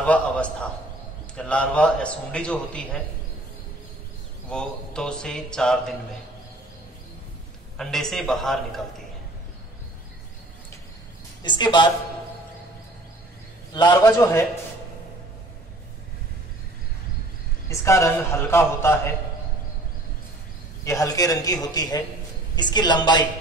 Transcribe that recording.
Larva अवस्था या larva या सुंडी जो होती है वो 2 से 4 दिन में अंडे से बाहर निकलती है। इसके बाद लार्वा जो है इसका रंग हल्का होता है, ये हल्के रंग की होती है। इसकी लंबाई।